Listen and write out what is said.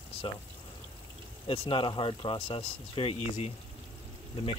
So it's not a hard process. It's very easy. The